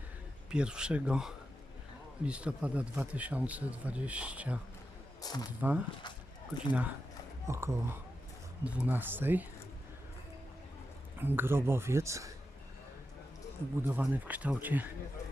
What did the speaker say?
1 listopada 2022, godzina około 12. Grobowiec wybudowany w kształcie